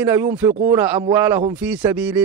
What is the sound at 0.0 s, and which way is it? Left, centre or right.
Speech, centre.